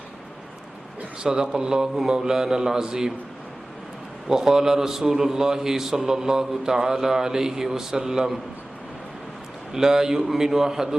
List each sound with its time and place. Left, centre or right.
1.2 s a man's voice: centre
4.3 s a man's voice: centre
9.7 s a man's voice: centre